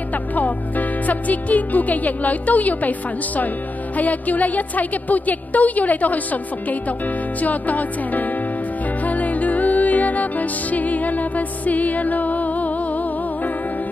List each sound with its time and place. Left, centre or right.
0.4 s music: left
4.0 s music: left
7.4 s music: left